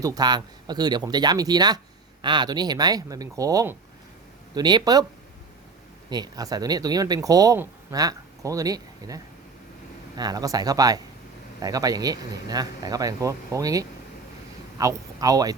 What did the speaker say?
ถูกทางก็คือเดี๋ยวผมจะย้ำอีกทีนะ ตัวนี้เห็นไหมมันเป็นโค้ง ตัวนี้ปุ๊บ นี่เอาใส่ตัวนี้ตรงนี้มันเป็นโค้งนะฮะโค้งตัวนี้เห็นไหม เราก็ใส่เข้าไป ใส่เข้าไปอย่างนี้นี่นะใส่เข้าไปโค้งโค้งอย่างนี้ เอาไอ้